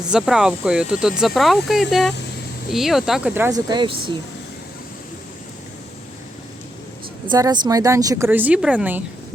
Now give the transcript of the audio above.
З заправкою. Тут от заправка йде і отак одразу KFC. Зараз майданчик розібраний.